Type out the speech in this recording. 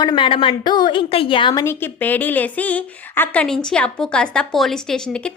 Madam అంటూ ఇంకా యామినికి బేడీలేసి అక్కడి నుంచి అప్పు కాస్త పోలీస్ స్టేషన్కి.